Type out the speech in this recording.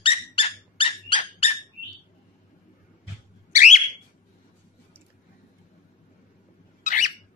(no speech)